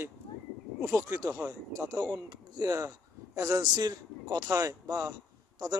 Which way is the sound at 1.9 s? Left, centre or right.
Right.